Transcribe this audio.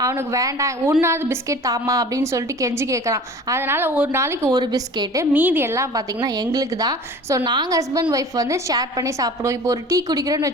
அவனுக்கு வேண்டாம், ஒன்றாவது பிஸ்கெட் தாமா அப்படின்னு சொல்லிட்டு கெஞ்சி கேட்குறான். அதனால் ஒரு நாளைக்கு ஒரு பிஸ்கெட்டு, மீதி எல்லாம் பார்த்திங்கன்னா எங்களுக்கு தான். ஸோ நாங்கள் ஹஸ்பண்ட் ஒய்ஃப் வந்து ஷேர் பண்ணி சாப்பிடுவோம். இப்போ ஒரு டீ குடிக்கிறோன்னு.